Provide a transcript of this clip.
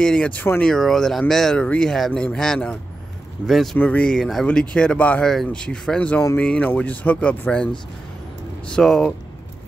Dating a 20-year-old that I met at a rehab named Hannah Vince Marie, and I really cared about her, and she friend-zoned me. You know, we're just hookup friends. So